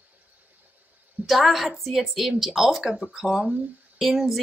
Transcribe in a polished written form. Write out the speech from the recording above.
Da hat sie jetzt eben die Aufgabe bekommen, in sich